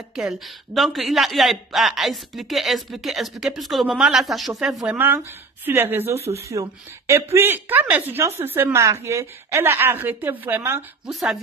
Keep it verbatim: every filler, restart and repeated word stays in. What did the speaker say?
Elle. Donc, il a eu à, à, à expliquer, expliquer, expliquer, puisque le moment là, ça chauffait vraiment sur les réseaux sociaux. Et puis, quand Mercy Johnson s'est mariée, elle a arrêté vraiment, vous saviez,